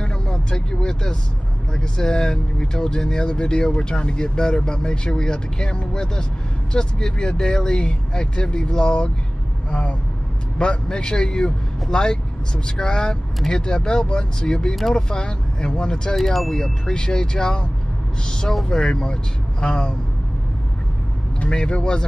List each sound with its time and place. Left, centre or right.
0.0 s vehicle: centre
1.7 s speech: centre
16.2 s speech: centre; by 19.9 s left
21.5 s speech: left